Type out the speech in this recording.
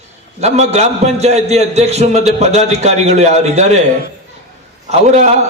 ನಮ್ಮ ಗ್ರಾಮ ಪಂಚಾಯತಿ ಅಧ್ಯಕ್ಷರು ಮತ್ತು ಪದಾಧಿಕಾರಿಗಳು ಯಾರಿದ್ದಾರೆ ಅವರ.